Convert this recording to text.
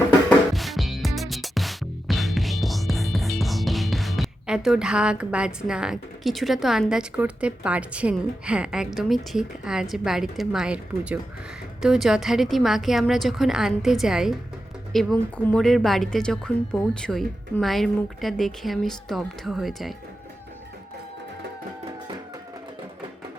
এত ঢাক বাজনা, কিছুটা তো আন্দাজ করতে পারছেনই। হ্যাঁ, একদমই ঠিক, আজ বাড়িতে মায়ের পুজো। তো যথারীতি মাকে আমরা যখন আনতে যাই এবং কুমোরের বাড়িতে যখন পৌঁছই, মায়ের মুখটা দেখে আমি স্তব্ধ হয়ে যাই।